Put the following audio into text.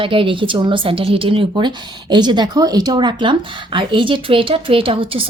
জায়গায় রেখেছি অন্য স্যান্ডেল হিটিনের উপরে। এই যে দেখো এটাও রাখলাম। আর এই যে ট্রেটা হচ্ছে।